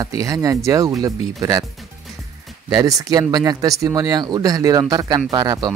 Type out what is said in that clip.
Latihannya jauh lebih berat. Dari sekian banyak testimoni yang udah dilontarkan para pemain.